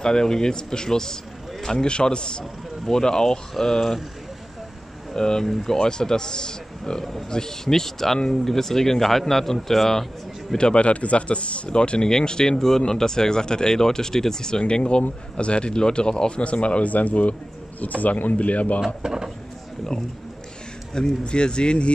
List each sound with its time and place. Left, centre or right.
0.0 s speech: centre
5.1 s speech: centre
10.5 s speech: left
14.6 s speech: left
19.0 s drawer open or close: centre
20.9 s speech: left